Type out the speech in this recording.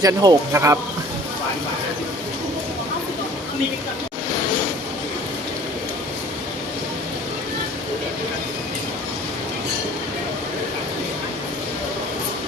ชั้น 6 นะครับ